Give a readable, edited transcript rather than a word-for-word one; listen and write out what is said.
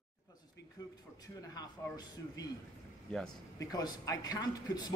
Has been cooked for 2.5 hours sous vide. Yes. Because I can't put smoke.